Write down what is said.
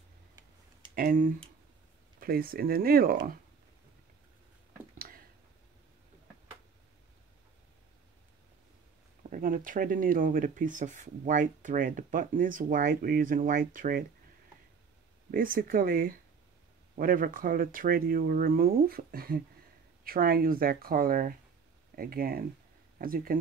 and place in the needle. We're going to thread the needle with a piece of white thread. The button is white. We're using white thread. Basically, whatever color thread you remove, try and use that color again. As you can